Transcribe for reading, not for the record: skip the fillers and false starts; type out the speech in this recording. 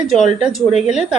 জলটা ঝরে গেলে।